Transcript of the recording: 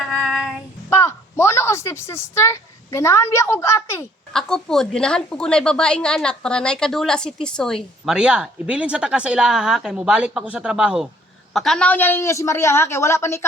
Pa, mo na ko stepsister. Ganahan biya kog ate. Ako pod, ganahan po ko na'y babae nga anak para na'y kadula si Tisoy. Maria, ibilin sa taka sa ilaha ha kay mobalik pa ko sa trabaho. Pakanaw niya ninyo si Maria ha kay wala pa ni.